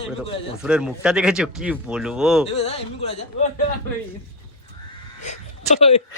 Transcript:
অসুরের মুখটা দেখেছো, কি বলবো।